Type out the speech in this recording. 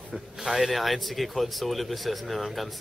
Keine einzige Konsole besessen in meinem ganzen